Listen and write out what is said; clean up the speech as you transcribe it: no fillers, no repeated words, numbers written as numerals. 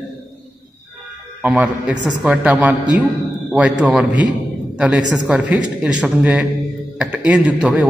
আমার এক্স স্কোয়ারটা আমার U, Y two আমার ভি, তাহলে x square fixed, এর সঙ্গে একটা এন যুক্ত হবে।